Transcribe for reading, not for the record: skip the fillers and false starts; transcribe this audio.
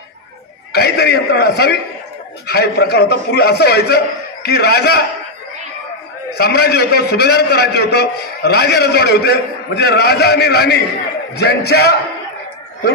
काहीतरी यंत्रणा असावी. हा एक प्रकार होता. पूर्वी असं व्हायचं की राजा साम्राज्य होतं, सुभेदारचं राज्य होतं, राजा रजवाडे होते. म्हणजे राजा आणि राणी ज्यांच्या.